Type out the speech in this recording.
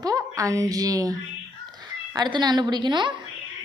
5. அடுத்து நான் கண்டுபிடிக்கணும்.